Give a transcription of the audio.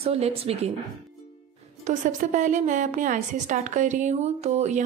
So let's begin. तो सबसे पहले मैं अपने आई से स्टार्ट कर रही हूँ। तो यहाँ